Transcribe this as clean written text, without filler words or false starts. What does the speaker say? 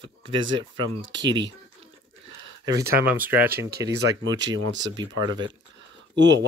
visit from Kitty. Every time I'm scratching, Kitty's like Moochie and wants to be part of it. Ooh, a